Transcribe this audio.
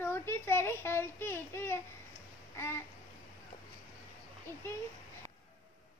Fruit is very healthy. It is.